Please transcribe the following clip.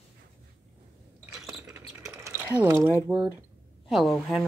Hello, Edward. Hello, Henry.